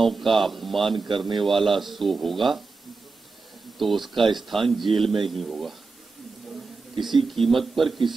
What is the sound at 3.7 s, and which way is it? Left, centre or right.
Speech, centre.